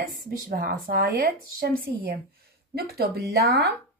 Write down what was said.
بيشبه عصاية الشمسية. نكتب اللام.